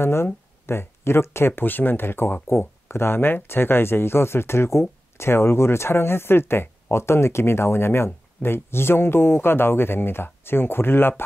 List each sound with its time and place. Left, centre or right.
0.0 s speech: left